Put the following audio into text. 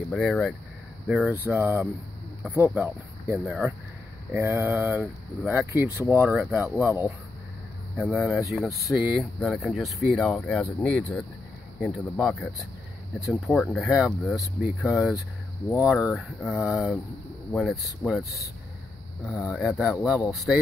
But at any rate, there's a float valve in there, and that keeps the water at that level. And then, as you can see, then it can just feed out as it needs it into the buckets. It's important to have this because water, when it's at that level, stays.